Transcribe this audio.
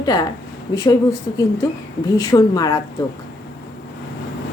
বিষয়বস্তু কিন্তু ভীষণ মারাত্মক।